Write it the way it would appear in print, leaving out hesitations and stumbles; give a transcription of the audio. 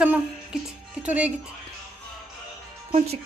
Tamam git. Git oraya git. Ponçik.